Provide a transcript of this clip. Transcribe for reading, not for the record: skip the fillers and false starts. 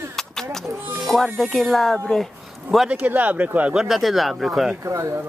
Guarda che labbra. Guarda che labbra qua, guardate labbra qua.